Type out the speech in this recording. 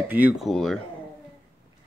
CPU cooler.